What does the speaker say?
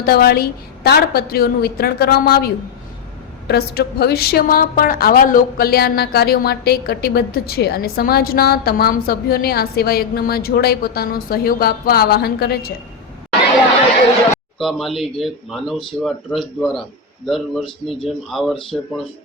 ગુણવત્તાવાળી તાડપત્રીઓનું વિતરણ કરવામાં આવ્યું. ટ્રસ્ટ ભવિષ્યમાં પણ આવા લોક કલ્યાણના કાર્યો માટે કટિબદ્ધ છે અને સમાજના તમામ સભ્યોને આ સેવા યજ્ઞમાં જોડાઈ પોતાનો સહયોગ આપવા આવાહન કરે છે. હુક્કા માલિક એક માનવ સેવા ટ્રસ્ટ દ્વારા દર વર્ષની જેમ આ વર્ષે પણ.